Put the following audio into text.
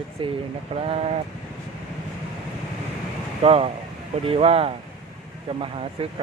FC นะครับ ก็พอดีว่า จะมาหาซื้อ